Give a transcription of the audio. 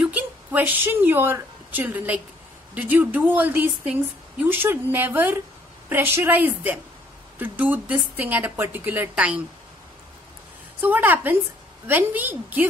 You can question your children, like, did you do all these things? You should never pressurize them to do this thing at a particular time. So what happens when we give